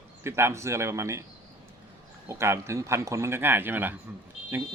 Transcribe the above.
ติดตามซื้ออะไรประมาณนี้ โอกาสถึง1,000คนมันก็ง่ายใช่ไหมล่ะยัง